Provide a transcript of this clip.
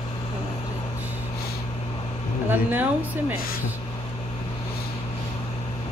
Olha lá, gente. Ela não se mexe.